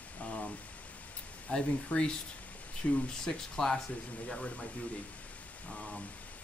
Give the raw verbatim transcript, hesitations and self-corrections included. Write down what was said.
Um, I've increased to six classes and they got rid of my duty. Um,